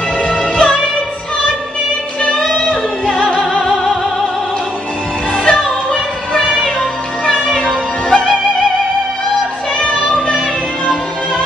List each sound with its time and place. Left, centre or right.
0.6 s music: left
2.5 s music: left
3.6 s music: centre
5.5 s music: left
9.9 s music: left